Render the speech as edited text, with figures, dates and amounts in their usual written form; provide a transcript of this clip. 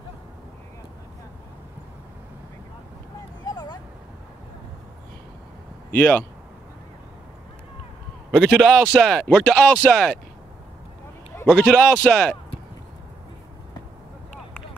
Yeah. Work it to the outside. Work the outside. Work it to the outside.